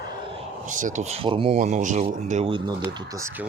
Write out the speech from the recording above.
Все тут сформовано вже, де видно, де тут скелет.